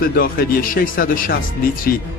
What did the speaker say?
داخلی 660 لیتری.